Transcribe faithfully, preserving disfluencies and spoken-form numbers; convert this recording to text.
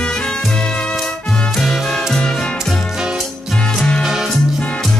(no speech)